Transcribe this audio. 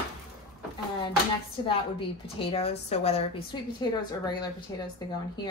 And next to that would be potatoes. So whether it be sweet potatoes or regular potatoes, they go in here.